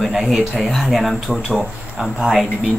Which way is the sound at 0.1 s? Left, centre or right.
Centre.